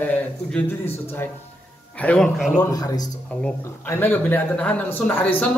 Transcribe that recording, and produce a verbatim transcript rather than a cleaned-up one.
Ujeedadiisu tahay xayawaanka ha loo naxariisto. Ha loo quuto. Annaga bini aadan ahaan aan isu naxariisano.